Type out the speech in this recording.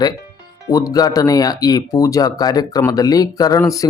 ಉದ್ಘಾಟನೆಯ ಈ ಪೂಜಾ ಕಾರ್ಯಕ್ರಮದಲ್ಲಿ ಕರಣ್ ಸಿಂಗ್.